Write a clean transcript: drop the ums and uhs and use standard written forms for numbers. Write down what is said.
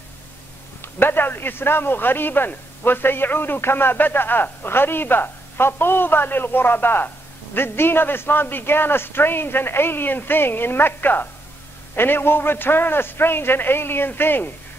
بدأ الإسلام غريبا وسيعود كما بدأ غريبا فطوبى للغرباء. The deen of Islam began a strange and alien thing in Mecca, and it will return a strange and alien thing.